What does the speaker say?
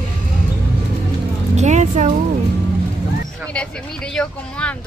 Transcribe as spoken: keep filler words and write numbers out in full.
¿Qué es Saúl? Mire, si mire yo cómo ando.